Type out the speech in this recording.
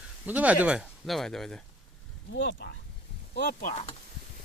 Ну давай, давай, давай, давай, давай. Опа! Опа!